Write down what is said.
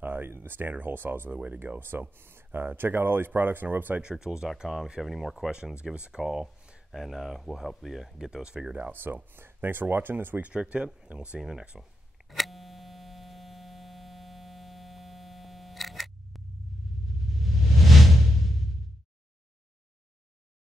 The standard hole saws are the way to go. So check out all these products on our website, tricktools.com. If you have any more questions, give us a call, and we'll help you get those figured out. So thanks for watching this week's Trick Tip, and we'll see you in the next one.